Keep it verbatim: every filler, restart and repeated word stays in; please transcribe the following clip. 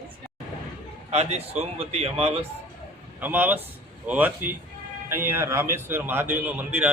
આજે સોમવતી અમાવસ અમાવસ હોવાથી અહીંયા રામેશ્વર મહાદેવનું મંદિર.